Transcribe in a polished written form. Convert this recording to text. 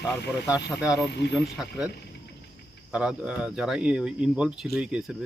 তারপরে তার সাথে আরও দুইজন সাকরেদ, তারা যারা ইনভলভ ছিল এই কেসের।